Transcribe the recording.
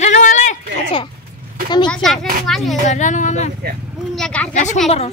नङालै। आচ্ছা। गारजा नङानो। गारजा नङानो। समबाराव।